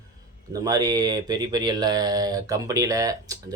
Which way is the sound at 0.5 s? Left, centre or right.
Centre.